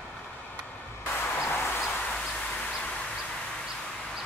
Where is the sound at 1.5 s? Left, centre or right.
Left.